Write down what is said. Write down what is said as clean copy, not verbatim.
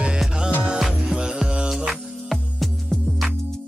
Oh.